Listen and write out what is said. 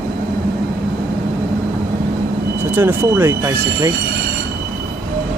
So doing a full loop basically.